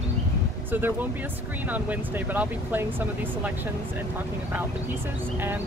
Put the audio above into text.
So there won't be a screen on Wednesday, but I'll be playing some of these selections and talking about the pieces and